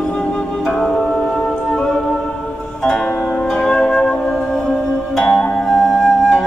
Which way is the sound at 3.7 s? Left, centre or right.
Centre.